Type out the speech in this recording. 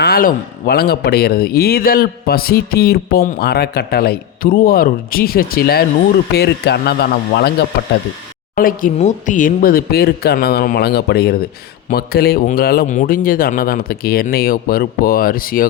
நாளும் வழங்கப்படுகிறது. ஈதல் பசி தீர்ப்போம் அறக்கட்டளை திருவாரூர் ஜிஹெச்சில் 100 பேருக்கு அன்னதானம் வழங்கப்பட்டது. நாளைக்கு 180 பேருக்கு அன்னதானம் வழங்கப்படுகிறது. மக்களே, உங்களால் முடிஞ்சது அன்னதானத்துக்கு எண்ணெயோ பருப்போ அரிசியோ.